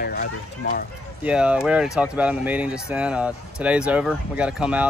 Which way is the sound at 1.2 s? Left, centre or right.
Centre.